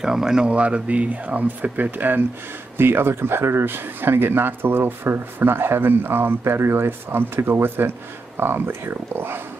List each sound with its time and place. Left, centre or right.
0.0 s speech: centre; by 2.2 s right
2.8 s speech: right